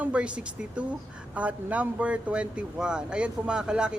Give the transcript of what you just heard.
Number 62 at number 21. Ayan po mga kalaki.